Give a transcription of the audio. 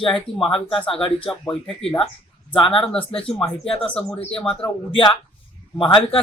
जी आहे ती महाविकास आघाडीच्या बैठकीला जाणार नसल्याची माहिती आता समोर येते. मात्र उद्या महाविकास